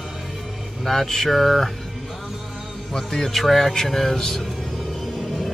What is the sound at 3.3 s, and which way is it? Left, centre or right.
Speech, centre.